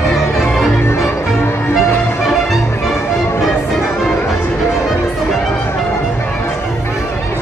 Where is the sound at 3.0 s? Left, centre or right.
Left.